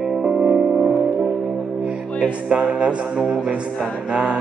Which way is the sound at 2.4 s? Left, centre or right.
Right.